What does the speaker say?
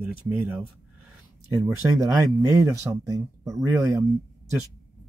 That it's made of. And we're saying that I'm made of something, but really I'm just